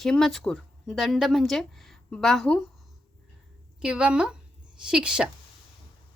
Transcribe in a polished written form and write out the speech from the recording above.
मजकूर. दंड म्हणजे बाहू किंवा मग शिक्षा.